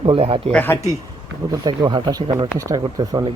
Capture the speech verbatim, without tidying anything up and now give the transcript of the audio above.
বলে হাঁটি। হাঁটি। কবুতরটাকেও হাঁটা শেখানোর চেষ্টা করতেছে অনেক।